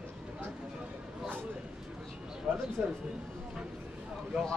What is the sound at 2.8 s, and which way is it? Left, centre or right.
Speech, right.